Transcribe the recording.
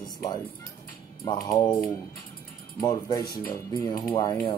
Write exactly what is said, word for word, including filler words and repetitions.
It's like my whole motivation of being who I am.